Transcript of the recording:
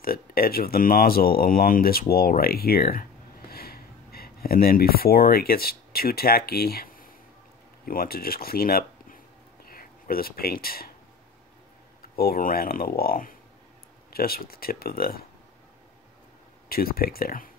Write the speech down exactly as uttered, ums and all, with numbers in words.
the edge of the nozzle along this wall right here. And then before it gets too tacky, you want to just clean up where this paint overran on the wall, just with the tip of the toothpick there.